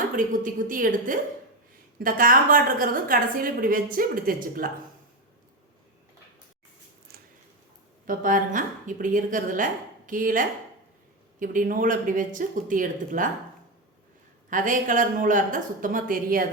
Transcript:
இப்படி குத்தி குத்தி எடுத்து இந்த காம்பாட்டு இருக்கிறதும் கடைசியில் இப்படி வச்சு இப்படி தைச்சுக்கலாம். இப்போ பாருங்கள், இப்படி இருக்கிறதுல கீழே இப்படி நூலை இப்படி வச்சு குத்தி எடுத்துக்கலாம். அதே கலர் நூலாக இருந்தால் சுத்தமாக தெரியாது.